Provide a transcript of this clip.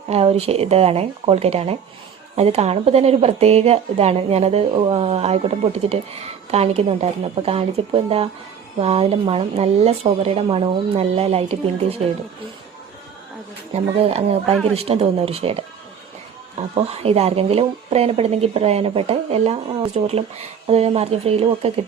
ഒരു ഇതാണ്, കോൾഗേറ്റാണ്. അത് കാണുമ്പോൾ തന്നെ ഒരു പ്രത്യേക ഇതാണ്. ഞാനത് ആയിക്കോട്ടെ പൊട്ടിച്ചിട്ട് കാണിക്കുന്നുണ്ടായിരുന്നു. അപ്പോൾ കാണിച്ചപ്പോൾ എന്താ, അതിന്റെ മണം നല്ല സ്ട്രോബെറിയുടെ മണവും നല്ല ലൈറ്റ് പിങ്ക് ഷെയ്ഡും, നമുക്ക് അങ്ങ് ഭയങ്കര ഇഷ്ടം തോന്നുന്ന ഒരു ഷെയ്ഡ്. അപ്പോൾ ഇതാർക്കെങ്കിലും പ്രയോജനപ്പെടുന്നെങ്കിൽ പ്രയോജനപ്പെട്ട എല്ലാ സ്റ്റോറിലും അതുപോലെ മാർജിൻ ഫ്രീയിലും ഒക്കെ കിട്ടും.